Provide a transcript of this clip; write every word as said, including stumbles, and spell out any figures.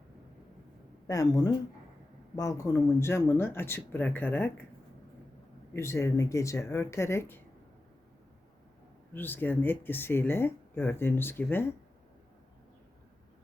Ben bunu balkonumun camını açık bırakarak, üzerini gece örterek rüzgarın etkisiyle gördüğünüz gibi.